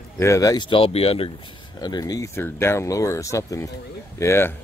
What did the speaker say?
Yeah, that used to all be underneath or down lower or something. Oh, really? Yeah.